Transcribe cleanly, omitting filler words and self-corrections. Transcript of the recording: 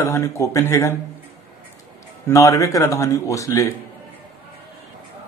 राजधानी Copenhagen, Norway के राजधानी ओस्ले।